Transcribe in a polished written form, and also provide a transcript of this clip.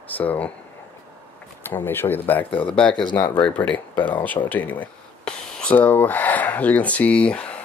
So let me show you the back though. The back is not very pretty, but I'll show it to you anyway. So as you can see,